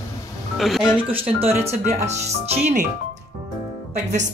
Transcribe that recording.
A jelikož tento recept je až z Číny, tak ve